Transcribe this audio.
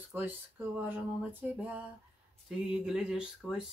Сквозь скважину на тебя, ты глядишь сквозь.